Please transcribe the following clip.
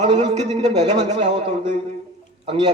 ആളുകൾക്ക് ഇതിന്റെ വില മനസ്സിലാവാത്തതുകൊണ്ട്.